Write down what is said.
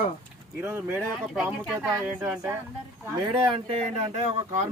ఈరోజు మేడే యొక్క ప్రాముఖ్యత ఏంటంటే, మేడే అంటే ఏంటంటే ఒక కార్మిక.